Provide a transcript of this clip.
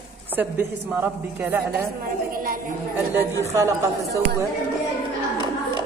سبح اسم ربك الأعلى الذي خلق فسوى.